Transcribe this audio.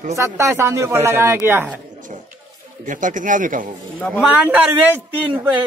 27 आदमी पर लगाया गया है। अच्छा, गिरफ्तार कितने आदमी का हो गया? मांडरवेज 3।